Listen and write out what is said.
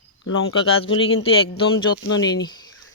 লঙ্কা গাছগুলি কিন্তু একদম যত্ন নিইনি।